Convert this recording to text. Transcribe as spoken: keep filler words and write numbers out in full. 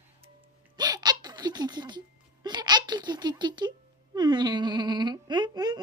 あききききき。あききききき。うん。